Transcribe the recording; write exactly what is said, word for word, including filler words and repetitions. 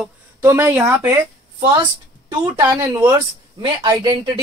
तो मैं यहां पे first to tan inverse में आइडेंटिटी।